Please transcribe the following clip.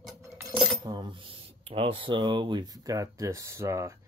Also, we've got this